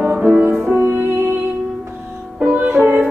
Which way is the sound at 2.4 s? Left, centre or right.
Right.